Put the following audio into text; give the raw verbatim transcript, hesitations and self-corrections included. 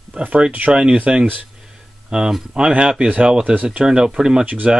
Afraid to try new things. Um, I'm happy as hell with this. It turned out pretty much exactly.